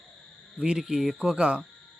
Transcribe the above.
వీరికి ఎక్కువగా.